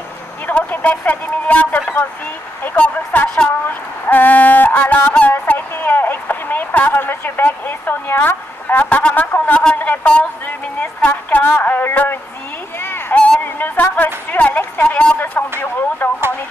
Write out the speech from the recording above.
Hydro-Québec fait des milliards de profits et qu'on veut que ça change. Alors, ça a été exprimé par M. Beck et Sonia. Apparemment qu'on aura une réponse du ministre Arcand lundi. Elle nous a reçus à l'extérieur de son bureau, donc on est